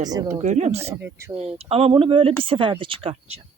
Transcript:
Oldu, görüyor musun? Evet, çok. Ama bunu böyle bir seferde çıkartacağım.